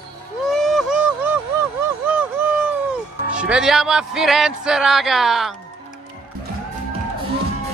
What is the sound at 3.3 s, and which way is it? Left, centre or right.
Speech, centre.